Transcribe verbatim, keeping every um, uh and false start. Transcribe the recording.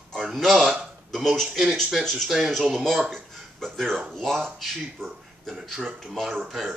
Are not the most inexpensive stands on the market, but they're a lot cheaper than a trip to my repair.